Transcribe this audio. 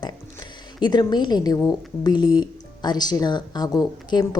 ಇದರ ಮೇಲೆ ನೀವು ಬಿಳಿ ಅರಿಶಿಣ ಹಾಗೂ ಕೆಂಪು.